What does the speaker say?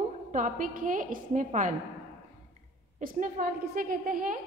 Topic है इस्मे file. इस्मे file किसे कहते हैं?